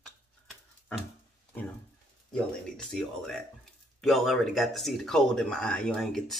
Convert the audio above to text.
You know, y'all ain't need to see all of that. Y'all already got to see the cold in my eye. You ain't get to